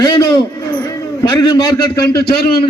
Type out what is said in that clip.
నేను Parigi market committee chairman.